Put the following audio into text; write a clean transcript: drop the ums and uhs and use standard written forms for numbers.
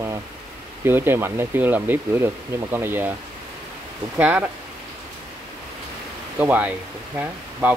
Chưa có chơi mạnh nên chưa làm clip gửi được, nhưng mà con này cũng khá đó, có bài cũng khá bao.